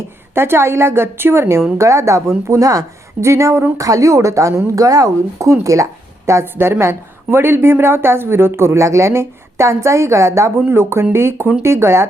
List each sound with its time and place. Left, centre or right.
0.3 s a woman's voice: right
3.2 s a woman's voice: right